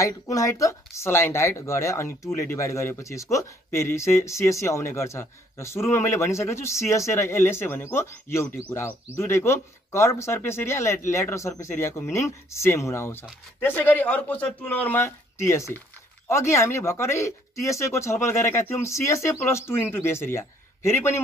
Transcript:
Height, कुन height त? स्लाइन्ट height गरे अनि 2ले डिभाइड गरेपछि यसको पेरी सिएसए आउने गर्छ। र सुरुमा मैले भनिसकेको छु, सिएसए र एलएसए भनेको एउटै कुरा हो, दुइटैको curve surface area, lateral surface एरियाको मिनिङ सेम हुन आउँछ। त्यसै गरी अर्को छ 2 नम्बरमा टिएसए। अघि हामीले भर्खरै टिएसए को छलफल गरेका थियौँ, CSA plus 2 into base area। फेरि पनि।